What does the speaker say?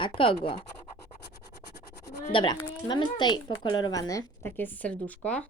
A kogo? Dobra, mamy tutaj pokolorowane takie serduszko.